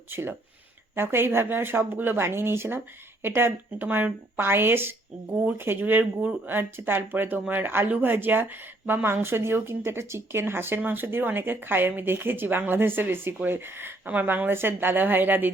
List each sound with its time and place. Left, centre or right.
0.1 s speech: right